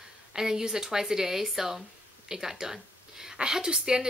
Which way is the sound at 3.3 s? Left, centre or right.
Centre.